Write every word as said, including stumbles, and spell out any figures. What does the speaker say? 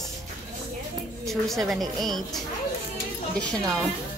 two seventy-eight additional.